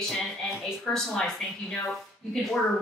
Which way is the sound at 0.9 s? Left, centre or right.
Centre.